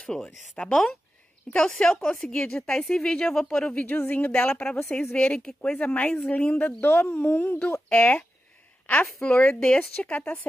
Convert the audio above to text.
Flores, tá bom? Então, se eu conseguir editar esse vídeo, eu vou pôr o videozinho dela para vocês verem que coisa mais linda do mundo é a flor deste Catasetum.